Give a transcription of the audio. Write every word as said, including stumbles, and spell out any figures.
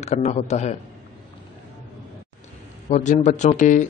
करना होता है। और जिन बच्चों के।